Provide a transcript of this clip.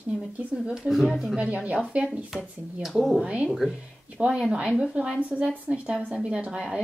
Ich nehme diesen Würfel hier, den werde ich auch nicht aufwerten. Ich setze ihn hier rein. Okay. Ich brauche ja nur einen Würfel reinzusetzen. Ich darf es entweder drei